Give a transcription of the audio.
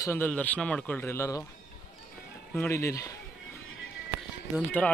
ದೇವಸ್ಥಾನದಲ್ಲಿ ದರ್ಶನ ಮಾಡ್ಕೊಳ್ರಿ ಎಲ್ಲರೂ. ನೋಡಿ ಇಲ್ಲಿ ಇದೊಂಥರ.